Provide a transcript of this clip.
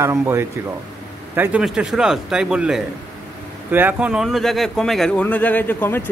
আরম্ভ হয়েছিল, তাই তো মিস্টার সুরজ, তাই বললে? তো এখন অন্য জায়গায় কমে গেছে, অন্য জায়গায় যে কমেছে।